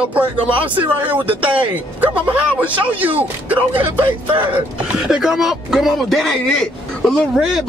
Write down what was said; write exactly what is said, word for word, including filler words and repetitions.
Prank, Grandma. I'm sitting right here with the thing. Grandma, I will show you. Get on that FaceTime. Hey, Grandma, Grandma, that ain't it. A little red.